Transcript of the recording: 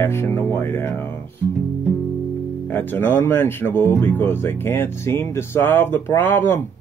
In the White House. That's an unmentionable because they can't seem to solve the problem.